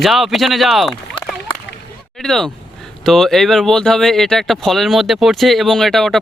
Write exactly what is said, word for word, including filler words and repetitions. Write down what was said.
যাও, পিছনে যাও। রেডি তো? তো এইবার বলতে হবে এটা একটা ফলের মধ্যে পড়ছে এবং এটা ওটা।